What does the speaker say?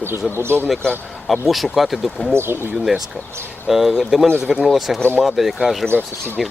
До забудовника або шукати допомогу у ЮНЕСКО. До мене звернулася громада, яка живе в сусідніх.